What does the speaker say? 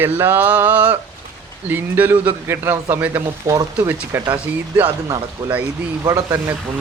എല്ലാ ലിൻഡലും ഇതൊക്കെ കെട്ടുന്ന സമയത്ത് നമ്മൾ പുറത്ത് വെച്ച് കെട്ടാം. പക്ഷേ ഇത് അത് നടക്കൂല. ഇത് ഇവിടെ തന്നെ.